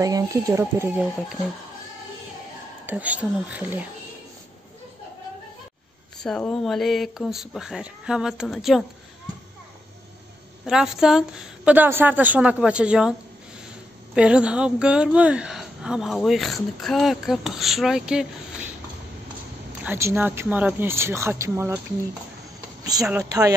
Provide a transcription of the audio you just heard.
Ки ҷоро переделка кунем. Так что нам хеле. Салом алейкум, субҳ хайр. Ҳаматона ҷон. Рафтан. Бада сарта шонаку, бачаҷон. Берун ҳам гарма, ҳам ҳавои хунукак, хушрой ки ҳаҷинаки мара бини, силхаки мара бини. Золотая.